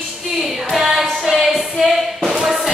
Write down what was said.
4, 5, 6, 7, 8.